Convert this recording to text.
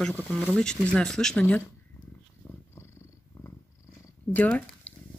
Покажу, как он мурлычет. Не знаю, слышно, нет? Да?